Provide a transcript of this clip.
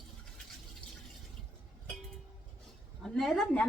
അന്നേരം ഞാൻ